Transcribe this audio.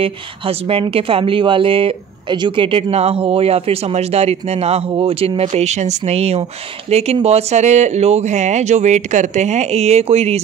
Husband के family वाले educated ना हो या फिर समझदार इतने ना हो, जिनमें पेशेंस नहीं हो, लेकिन बहुत सारे लोग हैं जो वेट करते हैं। ये कोई रीज़न।